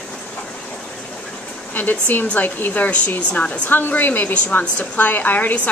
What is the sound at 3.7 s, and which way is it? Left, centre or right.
A woman's voice, left.